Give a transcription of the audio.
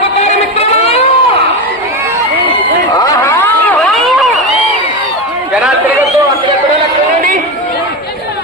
మిత్రమా! ఆహా! జనాలు తిరగద్దు, అక్కడ.